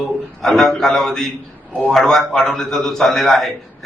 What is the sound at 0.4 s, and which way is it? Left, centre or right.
A man's voice, centre.